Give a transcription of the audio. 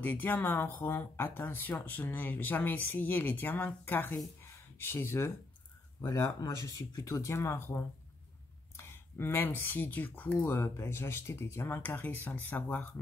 Des diamants ronds, attention, je n'ai jamais essayé les diamants carrés chez eux. Voilà, moi je suis plutôt diamant rond. Même si du coup, j'ai acheté des diamants carrés sans le savoir.